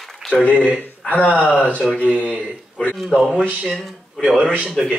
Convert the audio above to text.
저기 하나 저기 우리 넘으신 우리 어르신들.